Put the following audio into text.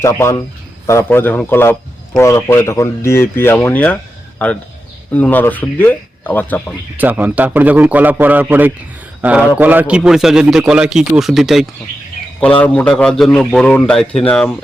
চাপান। তারপরে যখন কলা পড়ার পরে তখন ডিএপি, অ্যামোনিয়া আর নোনার ওষুধ দিয়ে আবার চাপান। চাপান। তারপরে যখন কলা পড়ার পরে কলার কি পরিচর্যা দিতে, কলা কি কি ওষুধ দিতে হয়? কলার মোটা করার জন্য বোরন, ডাইথেনাম,